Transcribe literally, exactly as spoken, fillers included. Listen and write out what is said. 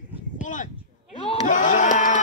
Dobrze.